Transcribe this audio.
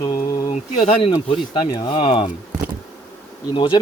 뛰어다니는 벌이 있다면 이 노제.